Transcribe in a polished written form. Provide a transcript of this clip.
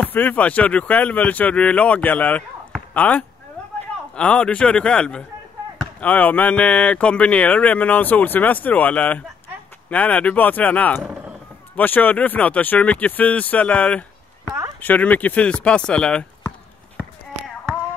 Fy fan, körde du själv eller körde du i lag eller? Ja? Ja, du körde själv. Ja, men kombinerar du det med någon solsemester då eller? Nej, du bara tränar. Vad körde du för något då? Körde du mycket fys eller? Va? Körde du mycket fyspass eller? Ja.